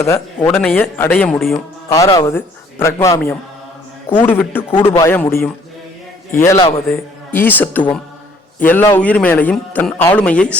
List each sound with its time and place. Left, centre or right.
0.0 s speech: centre
1.9 s a man's voice: centre